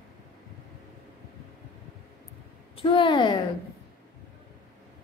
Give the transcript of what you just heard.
12.